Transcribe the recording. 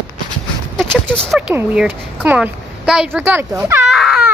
That chick's just freaking weird. Come on. Guys, we gotta go.